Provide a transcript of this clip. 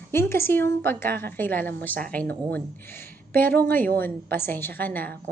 Yun kasi yung pagkakakilala mo sa akin noon. Pero ngayon, pasensya ka na.